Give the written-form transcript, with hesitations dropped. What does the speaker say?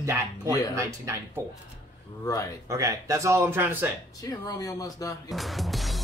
That point in 1994. Right. Okay, that's all I'm trying to say. She and Romeo Must Die.